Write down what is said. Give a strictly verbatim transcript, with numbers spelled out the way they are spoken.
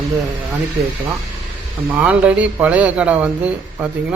வந்து அனுப்பி வைக்கலாம். நம்ம ஆல்ரெடி பழைய கடை வந்து பார்த்திங்கன்னா.